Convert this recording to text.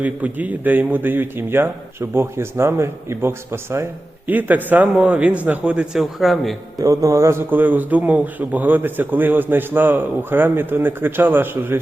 Події, де йому дають ім'я, що Бог є з нами і Бог спасає. І так само він знаходиться в храмі. Я одного разу, коли роздумав, що Богородиця, коли його знайшла у храмі, то не кричала, що вже